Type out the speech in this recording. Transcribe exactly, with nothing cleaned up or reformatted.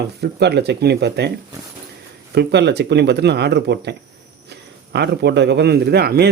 ஃப்ளிப்கார்ட்டில் செக் பண்ணி பார்த்தேன். ஃப்ளிப்கார்ட்டில் செக் பண்ணி பார்த்துட்டு நான் ஆர்டர் போட்டேன். ஆர்டர் போட்டதுக்கப்புறம் தான் தெரியுது அமேசான்.